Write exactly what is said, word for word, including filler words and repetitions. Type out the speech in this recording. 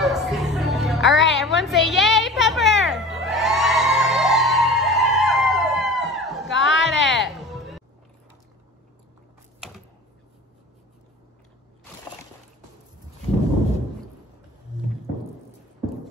All right, everyone say yay, Pepper! Got it.